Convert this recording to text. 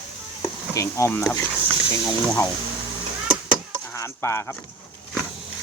เก่งอ่อมนะครับ เก่งอ่อมงูเห่า อาหารป่าครับ